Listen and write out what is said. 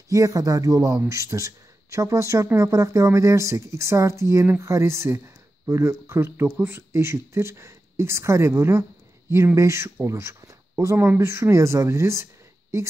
Y kadar yol almıştır. Çapraz çarpma yaparak devam edersek x artı y'nin karesi bölü 49 eşittir x kare bölü 25 olur. O zaman biz şunu yazabiliriz. X